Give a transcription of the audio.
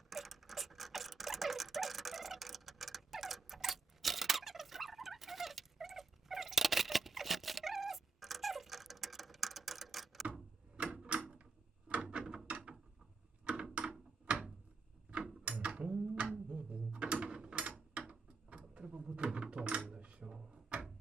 Треба бути готовим до всього.